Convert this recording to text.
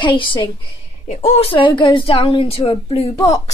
Casing. It also goes down into a blue box.